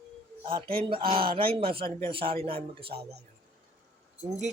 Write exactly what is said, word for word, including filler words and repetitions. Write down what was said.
Ah, ten, ah, nine months anniversary namin mag-asawa. Hindi.